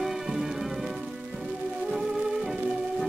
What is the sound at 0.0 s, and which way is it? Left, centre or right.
Music, centre.